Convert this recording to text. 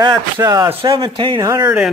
That's 1,700.